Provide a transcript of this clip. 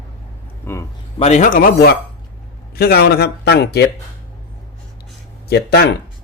บัดนี้เขาก็มาบวก คือเรานะครับ ตั้ง7 7ตั้ง